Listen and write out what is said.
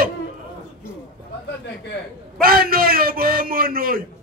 Bana oyo bomona oyo.